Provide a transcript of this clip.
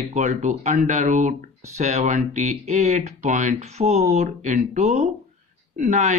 Equal to under root 78.4 into 9.